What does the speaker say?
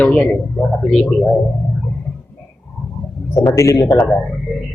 Yan eh, mga kapilipi. Ayan. So madilim na talaga.